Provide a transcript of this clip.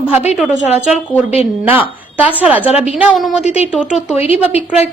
ভাবেই টোটো চলাচল করবে না। তাছাড়া যারা বিনা অনুমতিতেই টোটো তৈরি বা বিক্রয়